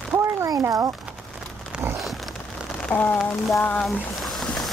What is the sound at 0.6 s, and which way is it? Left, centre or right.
Speech, right.